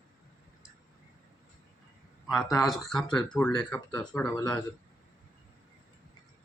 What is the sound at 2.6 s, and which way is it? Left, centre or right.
Speech, centre.